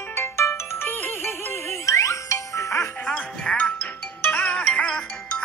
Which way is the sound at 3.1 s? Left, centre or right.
Centre.